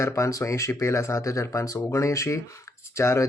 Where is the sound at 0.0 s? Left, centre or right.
Left.